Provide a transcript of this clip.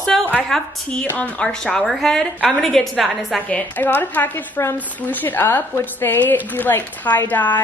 Also, I have tea on our shower head. I'm gonna get to that in a second. I got a package from Swoosh It Up, which they do like tie-dye.